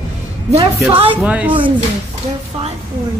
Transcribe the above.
There are Get five sliced. Oranges. There are five oranges.